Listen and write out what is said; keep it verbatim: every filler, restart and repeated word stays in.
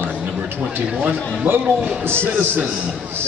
Number twenty-one, Modal Citizens.